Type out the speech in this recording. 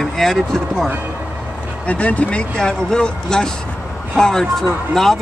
Added to the park. And then to make that a little less hard for novice.